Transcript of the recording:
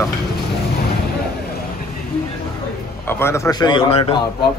അപ്പൊ അങ്ങനെ ഫ്രഷ് ആയിരിക്കും.